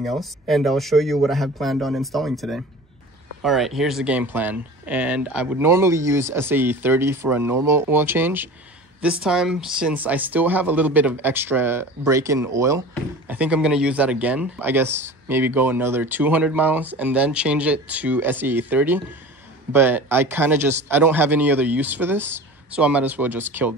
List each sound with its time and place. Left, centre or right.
0.0 s speech: centre